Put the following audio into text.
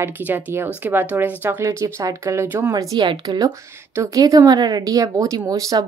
Add की जाती है। उसके बाद थोड़े से chocolate chips add कर लो, जो मर्जी ऐड कर लो। तो केक हमारा रेडी है, बहुत ही मोस्ट सा।